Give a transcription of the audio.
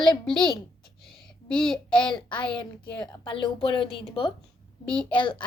Blink, BLINK, পারলে উপরেও দিয়ে দিব, BLINK।